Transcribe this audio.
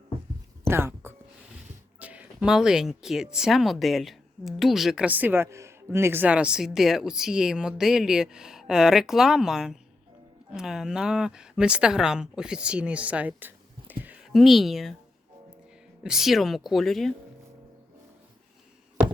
Так, маленькі, ця модель дуже красива. В них зараз йде у цієї моделі реклама в Інстаграм, офіційний сайт. Міні в сірому кольорі.